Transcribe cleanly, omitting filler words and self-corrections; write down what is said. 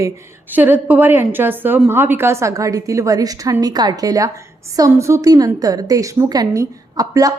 शरद पवार यांच्यासह महाविकास आघाडीतील वरिष्ठांनी काढलेल्या समजुतीनंतर देशमुख यांनी आपला.